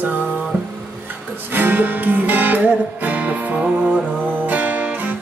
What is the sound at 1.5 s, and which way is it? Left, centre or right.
Music, right.